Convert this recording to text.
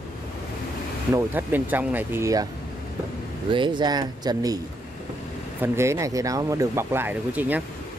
Nội thất bên trong này thì ghế da, trần nỉ. Phần ghế này thì nó được bọc lại được quý chị nhé.